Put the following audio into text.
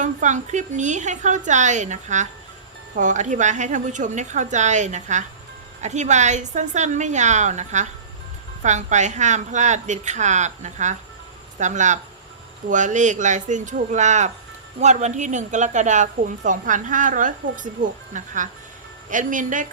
ฟังคลิปนี้ให้เข้าใจนะคะ ขออธิบายให้ท่านผู้ชมได้เข้าใจนะคะ อธิบายสั้นๆไม่ยาวนะคะ ฟังไปห้ามพลาดเด็ดขาดนะคะสำหรับตัวเลขลายเส้นโชคลาภงวดวันที่ 1 กรกฎาคม 2566 นะคะ แอดมินได้